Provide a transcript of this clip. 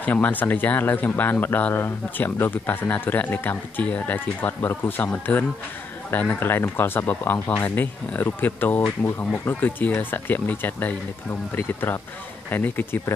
ខ្ញុំបានសន្យាឥឡូវខ្ញុំបានមកដល់មជ្ឈមណ្ឌលវិបស្សនាធុរៈនៃកម្ពុជាដែលជាវត្តបរគ្រូសំបន្ធឿនដែលនឹងកន្លែងតម្កល់សពរបស់ព្រះអង្គផងហើយនេះរូបភាពតូចមួយខាងមុខនោះគឺជាសក្យមុនីចេតិយនៃភ្នំព្រះរាជទ្រព្យហើយនេះគឺជាព្រះ។